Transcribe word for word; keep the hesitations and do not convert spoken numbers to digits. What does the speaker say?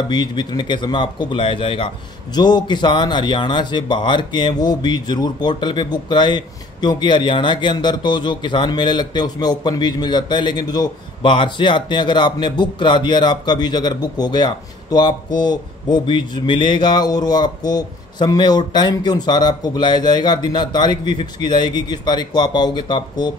बीज वितरण के समय आपको बुलाया जाएगा। जो किसान हरियाणा से बाहर के हैं वो बीज जरूर पोर्टल पे बुक कराए, क्योंकि हरियाणा के अंदर तो जो किसान मेले लगते हैं उसमें ओपन बीज मिल जाता है, लेकिन जो बाहर से आते हैं अगर आपने बुक करा दिया और आपका बीज अगर बुक हो गया तो आपको वो बीज मिलेगा और वो आपको समय और टाइम के अनुसार आपको बुलाया जाएगा। दिन तारीख भी फिक्स की जाएगी कि इस तारीख को आप आओगे तो आपको।